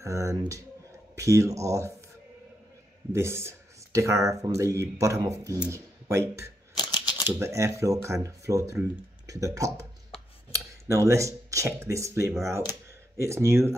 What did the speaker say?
And peel off this sticker from the bottom of the Vype so the airflow can flow through to the top. Now let's check this flavor out. It's new.